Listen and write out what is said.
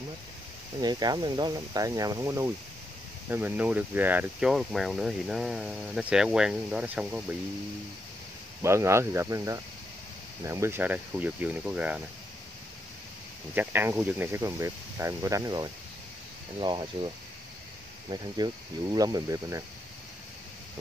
Nó nhạy cảm hơn đó lắm, tại nhà mình không có nuôi nên mình nuôi được gà, được chó, được mèo nữa thì nó sẽ quen với con đó, nó không có bị bỡ ngỡ thì gặp mấy con đó. Nè không biết sao đây, khu vực vườn này có gà nè, mình chắc ăn khu vực này sẽ có bìm bịp, tại mình có đánh rồi, đánh lo hồi xưa mấy tháng trước dữ lắm bìm bịp anh em.